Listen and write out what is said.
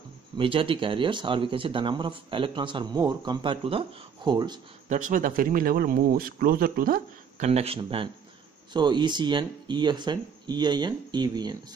majority carriers, or we can say the number of electrons are more compared to the holes. That's why the Fermi level moves closer to the conduction band. So ECN, EFN, EIN, EVN.